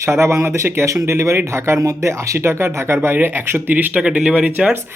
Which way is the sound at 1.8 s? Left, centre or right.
Right.